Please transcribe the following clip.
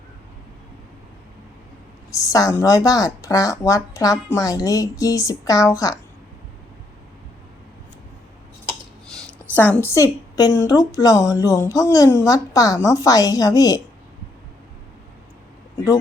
300 บาทพระวัดพลับหมายเลข29ค่ะ30เป็นรูปหล่อหลวงพ่อเงินวัดป่ามะไฟค่ะพี่ รูป